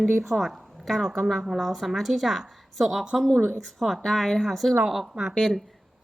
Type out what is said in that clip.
Report การออกกำลังของเราสามารถที่จะส่งออกข้อมูลหรือ Export ได้นะคะ ซึ่งเราออกมาเป็น